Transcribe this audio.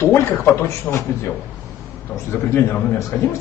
Только к поточечному пределу. Потому что из определения равномерной сходимости.